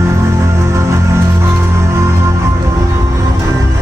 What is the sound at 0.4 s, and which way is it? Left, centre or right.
Music, right.